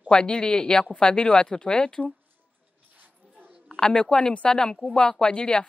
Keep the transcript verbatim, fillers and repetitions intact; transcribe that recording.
Kwa ajili ya kufadhili watoto wetu. Amekuwa ni msaada mkubwa kwa ajili ya.